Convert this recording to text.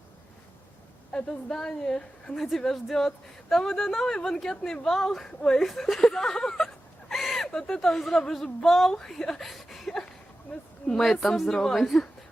Это здание, оно тебя ждет. Там буде новий банкетний бал. Ой, зал. То ти там зробиш бал. Я не Ми там сумніваюсь. зробимо.